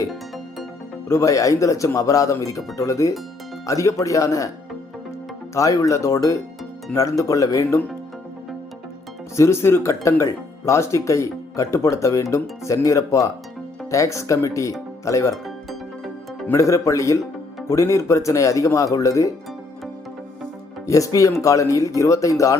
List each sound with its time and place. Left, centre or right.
1.0 s speech: left
5.5 s speech: left
9.3 s speech: left
16.6 s speech: left
20.8 s speech: left